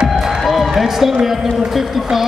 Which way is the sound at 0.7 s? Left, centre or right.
Centre.